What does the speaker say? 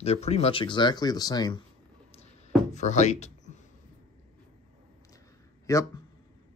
They're pretty much exactly the same for height. Yep.